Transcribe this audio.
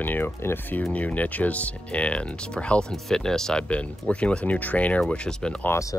In a few new niches. And for health and fitness, I've been working with a new trainer, which has been awesome.